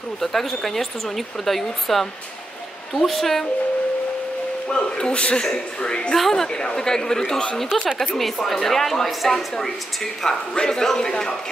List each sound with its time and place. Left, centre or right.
0.2 s speech: centre
4.6 s a woman's voice: centre
6.1 s a woman's voice: centre